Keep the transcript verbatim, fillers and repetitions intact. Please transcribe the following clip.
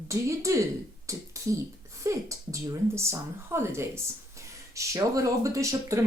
Do you do to keep fit during the summer holidays? Що ви робите, щоб тримати?